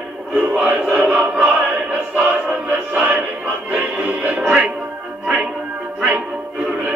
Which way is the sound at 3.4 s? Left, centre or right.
Right.